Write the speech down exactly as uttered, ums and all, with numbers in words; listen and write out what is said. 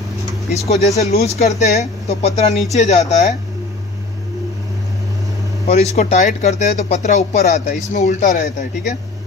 इसको जैसे लूज करते हैं तो पतरा नीचे जाता है और इसको टाइट करते हैं तो पतरा ऊपर आता है, इसमें उल्टा रहता है, ठीक है।